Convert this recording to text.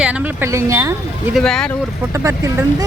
எனமலப்பள்ளிங்க. இது வேறு ஊர், புட்டபர்த்தியிலேருந்து.